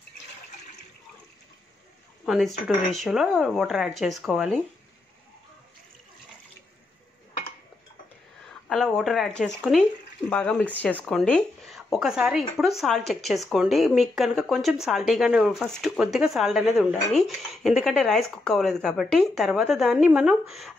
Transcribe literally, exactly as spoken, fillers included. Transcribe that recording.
One is to two రేషియోలో water add చేసుకోవాలి. అలా వాటర్ యాడ్ చేసుకుని బాగా మిక్స్ చేసుకోండి. ఒకసారి ఇప్పుడు సాల్ట్ చెక్ చేసుకోండి. మీకు కనుక కొంచెం సాల్టీగానే ఫస్ట్ కొద్దిగా సాల్ట్ అనేది ఉండాలి, ఎందుకంటే రైస్ కుక్ అవ్వలేదు కాబట్టి. తర్వాత దాన్ని మనం